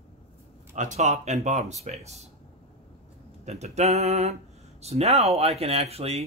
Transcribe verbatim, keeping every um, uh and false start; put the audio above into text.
A top and bottom space. Dun, dun, dun. So now I can actually